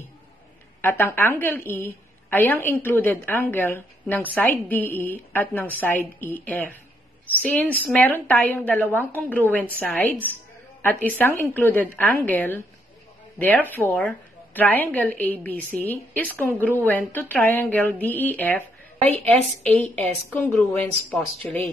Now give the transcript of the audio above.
At ang angle E ay ang included angle ng side DE at ng side EF. Since meron tayong dalawang congruent sides at isang included angle, therefore, triangle ABC is congruent to triangle DEF by SAS congruence postulate.